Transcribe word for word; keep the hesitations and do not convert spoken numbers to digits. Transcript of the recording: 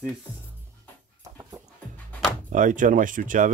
Aici nu mai știu ce avem.